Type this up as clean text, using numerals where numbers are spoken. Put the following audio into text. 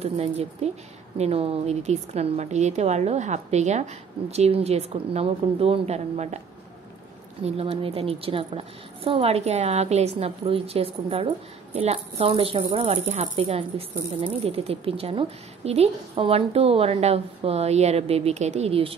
ఉందని చెప్పి నేను ఇది తీసుకున్నాను అనమాట. ఇదైతే వాళ్ళు హ్యాపీగా చీవింగ్ చేసుకుంటూ నవ్వుకుంటూ ఉంటారనమాట. దీంట్లో మనం ఏదైనా ఇచ్చినా కూడా. సో వాడికి ఆకలి వేసినప్పుడు ఇది చేసుకుంటాడు, ఇలా సౌండ్ వచ్చినప్పుడు కూడా వాడికి హ్యాపీగా అనిపిస్తుంటుందని ఇదైతే తెప్పించాను. ఇది 1 to 1.5 year బేబీకి అయితే ఇది యూజ్.